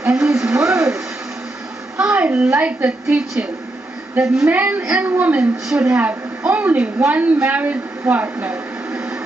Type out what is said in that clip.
And His Word. I like the teaching that men and women should have only one marriage partner.